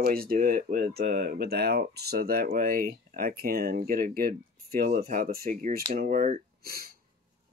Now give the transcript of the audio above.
Always do it with without, so that way I can get a good feel of how the figure is going to work.